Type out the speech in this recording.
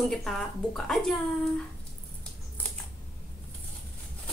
Kita buka aja.